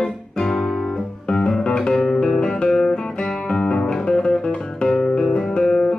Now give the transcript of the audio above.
(no speech)